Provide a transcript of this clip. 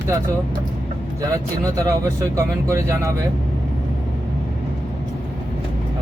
আছো, যারা চিনো তারা অবশ্যই কমেন্ট করে জানাবে।